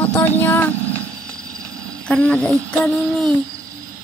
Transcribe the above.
Motornya karena ada ikan ini.